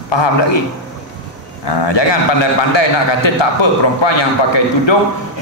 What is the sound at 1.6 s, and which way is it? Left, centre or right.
A man's voice, left.